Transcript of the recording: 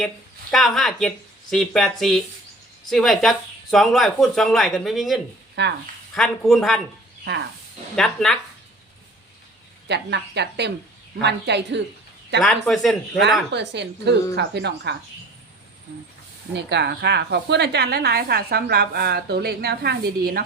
7 957 484 ซื้อไว้จัก200คูณ200กันไม่มีเงิน ค่ะ พันคูณพัน ค่ะ จัดหนัก จัดหนักจัดเต็ม มั่นใจถึก ล้านเปอร์เซ็นต์แน่นอน ล้านเปอร์เซ็นต์ถึกค่ะพี่น้องค่ะนี่ก็ค่ะ ขอบคุณอาจารย์หลาย ๆ ค่ะสำหรับตัวเลขแนวทางดีๆเนาะ